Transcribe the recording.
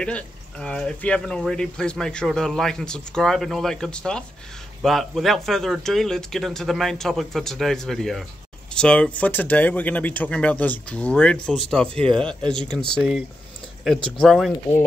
It. If you haven't already, please make sure to like and subscribe and all that good stuff. But without further ado, let's get into the main topic for today's video. So for today, we're going to be talking about this dreadful stuff here. As you can see, it's growing all